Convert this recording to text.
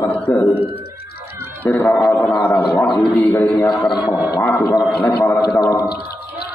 Dari Netral sana ada Wahyudi kali ini akan melakukan lemparan ke dalam.